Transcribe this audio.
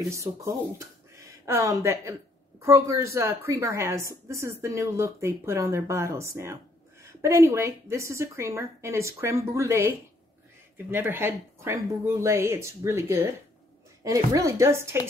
It is so cold. That Kroger's creamer has. This is the new look they put on their bottles now. But anyway, this is a creamer, and it's creme brulee. If you've never had creme brulee, it's really good. And it really does taste.